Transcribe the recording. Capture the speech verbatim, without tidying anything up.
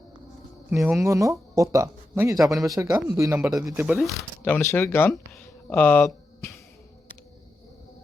নিহঙ্গ no ওতা নাকি জাপানি ভাষার গান, দুই নাম্বারটা দিতে পারি, জাপানি ভাষার গান।